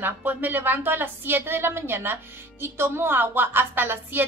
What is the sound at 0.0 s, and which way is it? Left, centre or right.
A woman's voice, right.